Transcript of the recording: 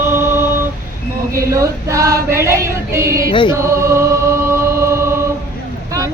ಮುಗಿಲುದ್ದ ಬೆಳೆಯುತ್ತಿತ್ತು.